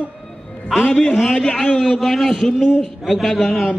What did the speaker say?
अभी हाल आयो यो गाना सुन्नुहोस्, एउटा गाना।